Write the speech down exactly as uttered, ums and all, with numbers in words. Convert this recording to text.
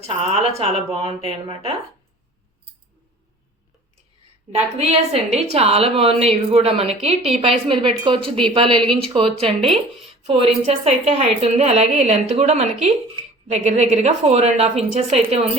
చాలా చాలా బాగుంటాయి అన్నమాట. డక్ దియాస్ అండి, చాలా బాగున్నాయి. ఇవి కూడా మనకి టీ పైస్ మీద పెట్టుకోవచ్చు, దీపాలు వెలిగించుకోవచ్చు అండి. ఫోర్ ఇంచెస్ అయితే హైట్ ఉంది. అలాగే ఈ లెంత్ కూడా మనకి దగ్గర దగ్గరగా four and half inches అయితే ఉంది.